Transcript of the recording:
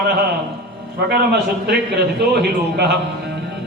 સ્વકર્મ શુદ્ધિગ્રથિતો હિ લોકઃ.